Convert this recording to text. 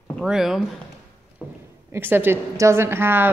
Room, except it doesn't have